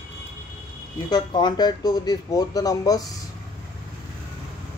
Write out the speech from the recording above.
You can contact to these both the numbers.